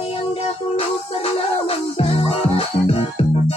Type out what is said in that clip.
Yang dahulu pernah membara.